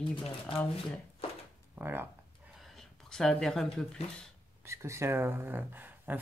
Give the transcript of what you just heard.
Lime à ongles. Voilà. Pour que ça adhère un peu plus, puisque c'est un